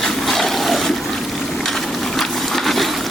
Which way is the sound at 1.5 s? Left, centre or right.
Centre.